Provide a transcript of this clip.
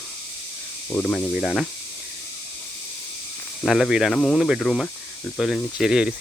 ഓടുമഞ്ഞ വീടാണ്. നല്ല വീടാണ്. 3 ബെഡ്റൂം, അതുപോലെ തന്നെ ചെറിയൊരു.